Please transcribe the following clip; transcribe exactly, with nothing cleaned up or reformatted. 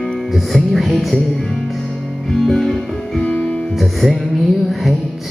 The thing you hated, the thing you hated.